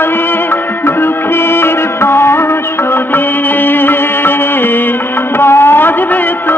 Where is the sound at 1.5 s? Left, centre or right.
Left.